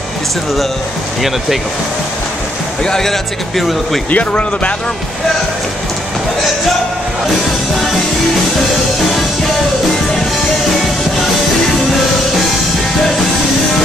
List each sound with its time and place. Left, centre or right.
2.8 s speech: centre
4.1 s speech: left